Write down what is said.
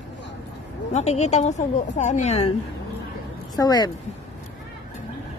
Makikita mo sa ano yan? Sa web.